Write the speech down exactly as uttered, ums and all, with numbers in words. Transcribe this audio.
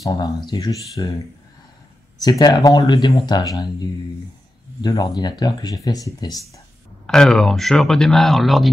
cent vingt. C'est juste, euh, c'était avant le démontage, hein, du, de l'ordinateur que j'ai fait ces tests. Alors, je redémarre l'ordinateur.